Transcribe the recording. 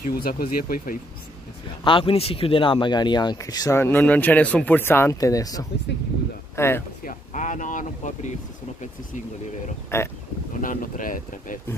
Chiusa così e poi fai e si apre. Ah, quindi si chiuderà magari anche. Non c'è nessun pulsante adesso. No, questa è chiusa. Ah no, non può aprirsi, sono pezzi singoli, è vero. Non hanno tre pezzi.